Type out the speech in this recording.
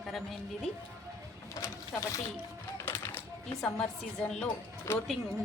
కరమైంది ఇది. కాబట్టి ఈ సమ్మర్ సీజన్లో గ్రోతింగ్.